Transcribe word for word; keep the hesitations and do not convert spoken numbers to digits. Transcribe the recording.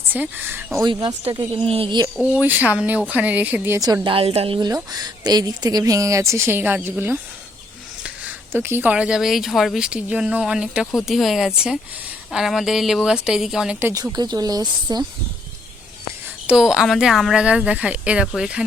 ওই গাছটাকে নিয়ে গিয়ে ওই সামনে ওখানে রেখে দিয়েছে ওর ডাল টালগুলো। তো এই দিক থেকে ভেঙে গেছে সেই গাছগুলো। তো কি করা যাবে, এই ঝড় বৃষ্টির জন্য অনেকটা ক্ষতি হয়ে গেছে। আর আমাদের এই লেবু গাছটা এদিকে অনেকটা ঝুঁকে চলে এসছে। তো আমাদের আমড়া গাছ দেখায়, এ দেখো এখানে।